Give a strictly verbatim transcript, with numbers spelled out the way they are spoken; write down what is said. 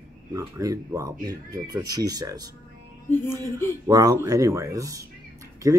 No, well, that's what she says. Well, anyways, giving.